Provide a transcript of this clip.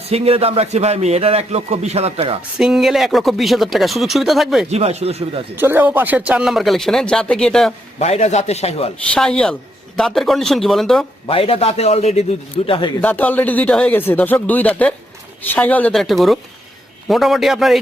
সিঙ্গেলের দাম রাখছি ভাই আমি এটার 1,20,000 টাকা। সিঙ্গেলে 1,20,000 টাকা। সুযোগ সুবিধা থাকবে? জি ভাই, সুযোগ সুবিধা আছে। চলে যাবো পাশের 4 নাম্বার কালেকশনে। যাতে কি এটা? ভাইটা জাতে শাহিওয়াল। শাহিওয়াল। দাঁতের কন্ডিশন কি বলেন তো? ভাইটা দাঁতে অলরেডি দুইটা হয়ে গেছে। দাঁতে অলরেডি দুইটা হয়ে গেছে। দর্শক, দুই দাঁতের শাহিওয়াল জাতের একটা গরু। মোটামুটি আপনার।